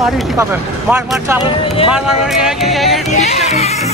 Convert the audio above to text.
मार मार मार मार मार।